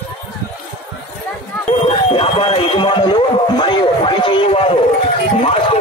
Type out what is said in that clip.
వ్యాపార యజమానులు మరియు పనిచేయువారు మాస్క్.